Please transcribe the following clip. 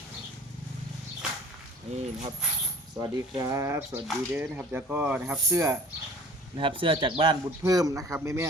นี่นะครับ สวัสดีครับ สวัสดีเด้อนะครับ แล้วก็นะครับเสื้อ นะครับเสื้อจากบ้านบุญเพิ่มนะครับแม่ๆ